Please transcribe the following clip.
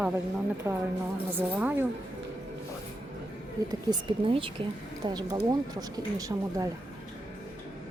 Неправильно називаю. І такі спіднички, теж балон, трошки інша модель.